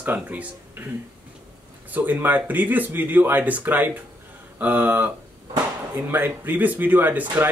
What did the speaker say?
Countries. So in my previous video I described